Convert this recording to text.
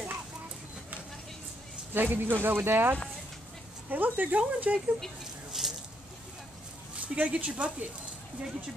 Jacob, you gonna go with Dad? Hey, look, they're going, Jacob. You gotta get your bucket. You gotta get your